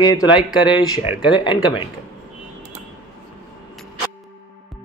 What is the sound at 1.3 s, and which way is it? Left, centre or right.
Speech, centre.